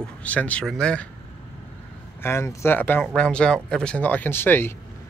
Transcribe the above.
Sensor in there, and that about rounds out everything that I can see.